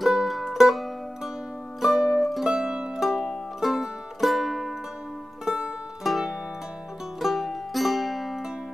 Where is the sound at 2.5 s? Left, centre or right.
Centre.